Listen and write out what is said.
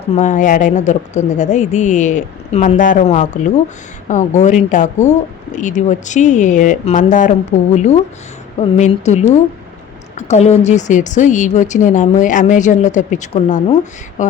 ఏడైనా దొరుకుతుంది కదా. ఇది మందారం ఆకులు, గోరింటాకు, ఇది వచ్చి మందారం పువ్వులు, మెంతులు, కలోంజీ సీడ్స్. ఇవి వచ్చి నేను అమెజాన్లో తెప్పించుకున్నాను.